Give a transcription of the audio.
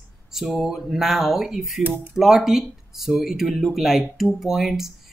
So now if you plot it, so it will look like 2 points.